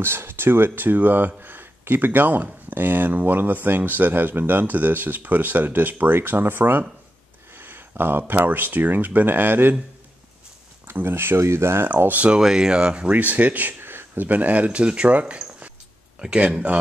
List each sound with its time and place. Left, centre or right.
0.0 s speech: right
10.9 s speech: right
11.9 s speech: right
12.4 s speech: centre
13.2 s speech: right